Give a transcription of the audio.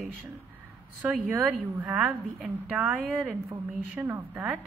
So here you have the entire information of that.